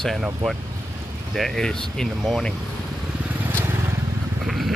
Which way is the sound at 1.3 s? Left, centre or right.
Centre.